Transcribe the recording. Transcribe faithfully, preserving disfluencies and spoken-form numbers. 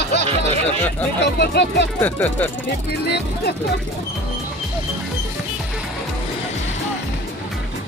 Ni Philip.